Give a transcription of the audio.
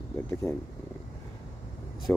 that they can. So.